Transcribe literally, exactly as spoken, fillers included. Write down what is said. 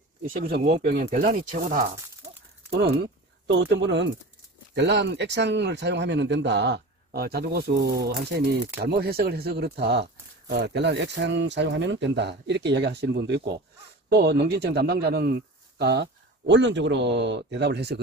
세균성 우엉병엔 델란이 최고다. 또는 또 어떤 분은 델란 액상을 사용하면 된다. 어, 자두고수 한쌤이 잘못 해석을 해서 그렇다. 어, 델란 액상 사용하면 된다. 이렇게 이야기하시는 분도 있고, 또 농진청 담당자는 원론적으로 대답을 해서.